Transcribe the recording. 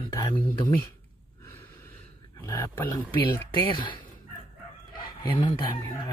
Ang daming dumi. Wala palang filter. Yan, ang dami.